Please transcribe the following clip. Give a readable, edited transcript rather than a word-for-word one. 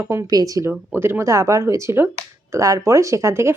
রকম পেয়েছিল, ওদের মধ্যে আবার হয়েছিল, তারপরে সেখান থেকে।